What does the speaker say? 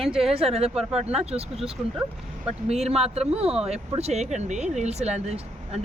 నేను చేసేసాను ఏదో పొరపాటున చూసుకుంటూ, బట్ మీరు మాత్రము ఎప్పుడు చేయకండి రీల్స్ ఇలాంటివి. అంటే.